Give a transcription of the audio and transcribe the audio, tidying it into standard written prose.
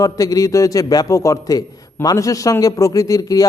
অর্থে গৃহীত হয়েছে? ব্যাপক অর্থে। মানুষের সঙ্গে প্রকৃতির ক্রিয়া।